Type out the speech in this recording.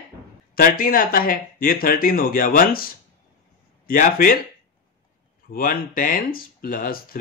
13 आता है, ये 13 हो गया वंस या फिर 1 tens plus 3।